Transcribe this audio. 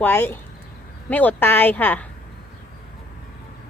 ไว้ ไม่อดตายค่ะ